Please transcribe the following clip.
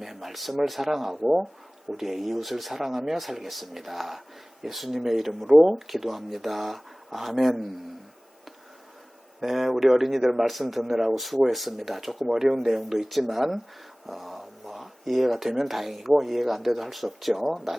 말씀을 사랑하고 우리의 이웃을 사랑하며 살겠습니다. 예수님의 이름으로 기도합니다. 아멘. 네, 우리 어린이들 말씀 듣느라고 수고했습니다. 조금 어려운 내용도 있지만 뭐 이해가 되면 다행이고 이해가 안 돼도 할 수 없죠.